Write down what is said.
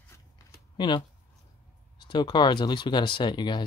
You know, still cards. At least we got a set, you guys.